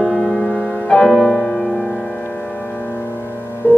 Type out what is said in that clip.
(no speech)